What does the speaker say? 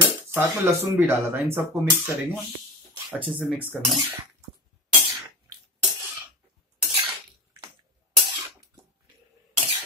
साथ में लहसुन भी डाला था। इन सबको मिक्स करेंगे हम, अच्छे से मिक्स करना है।